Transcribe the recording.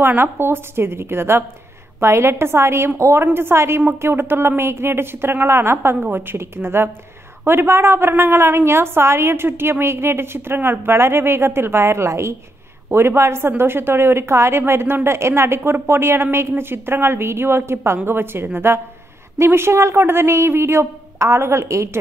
ആണ് പോസ്റ്റ് ചെയ്തിരിക്കുന്നത്. വയലറ്റ് സാരിയും ഓറഞ്ച് സാരിയും ഒക്കെ ഉടുത്തുള്ള മേഘ്നയുടെ ചിത്രങ്ങളാണ് പങ്കുവച്ചിരിക്കുന്നത്. ഒരുപാട് ആഭരണങ്ങൾ അണിഞ്ഞ് സാരിയിൽ ചുറ്റിയ മേഘ്നയുടെ ചിത്രങ്ങൾ വളരെ വേഗത്തിൽ വൈറലായി. ഒരുപാട് സന്തോഷത്തോടെ ഒരു കാര്യം വരുന്നുണ്ട് എന്ന അടിക്കുറിപ്പോടെയാണ് മേഘ്ന ചിത്രങ്ങൾ വീഡിയോ ആക്കി പങ്കുവച്ചിരുന്നത്. നിമിഷങ്ങൾ കൊണ്ട് തന്നെ ഈ വീഡിയോ ആളുകൾ ഏറ്റെടുത്തു.